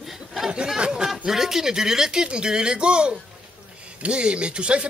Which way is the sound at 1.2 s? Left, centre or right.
Centre.